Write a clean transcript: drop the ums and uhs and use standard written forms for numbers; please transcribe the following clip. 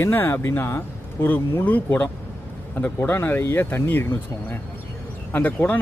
என்ன அப்படின்னா, ஒரு முழு குடம், அந்த குடம் நிறைய தண்ணி இருக்குன்னு வச்சுக்கோங்களேன். அந்த குடம்.